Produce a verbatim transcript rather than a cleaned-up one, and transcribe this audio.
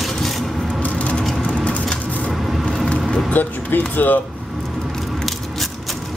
So cut your pizza up.